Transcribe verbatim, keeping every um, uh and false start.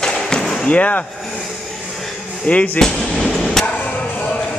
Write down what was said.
Yeah. Easy.